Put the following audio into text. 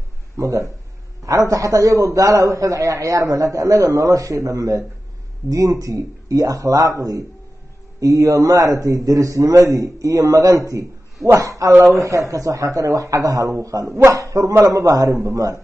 Ma garan Carabta xataa iyagoo gaalaha waxooda ciyaar ciyaarma, laakiin annaga noloshii dhammeed, diintii iyo akhlaaqdii iyo maaragtay derisnimadii iyo magantii, wax alla wixii kas waxaan ka wax cagaha lagu qaado, wax xurmala maba harinba maarata.